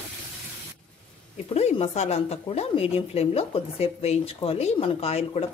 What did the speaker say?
ఇప్పుడు ఈ మసాలా అంతా కూడా మీడియం ఫ్లేమ్లో కొద్దిసేపు వేయించుకోవాలి. మనకు ఆయిల్ కూడా